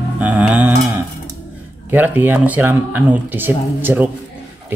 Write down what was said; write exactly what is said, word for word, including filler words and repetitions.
Ah. Kira di anu siram anu disit jeruk.